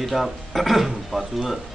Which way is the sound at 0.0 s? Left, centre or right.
Centre.